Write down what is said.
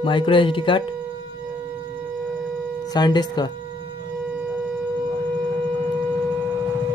Micro SD card, SanDisk का।